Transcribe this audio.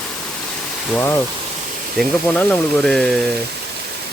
வா, எங்கே போனாலும் நம்மளுக்கு ஒரு.